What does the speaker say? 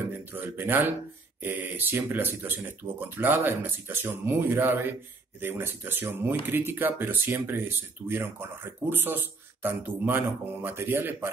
Dentro del penal, siempre la situación estuvo controlada, era una situación muy grave, de una situación muy crítica, pero siempre se estuvieron con los recursos, tanto humanos como materiales, para